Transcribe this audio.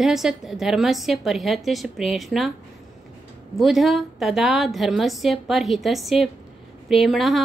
धर्मस्य परहितस्य प्रेषणा बुध तदा धर्मस्य परहितस्य प्रेमणः।